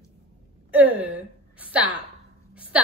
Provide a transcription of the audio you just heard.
Stop.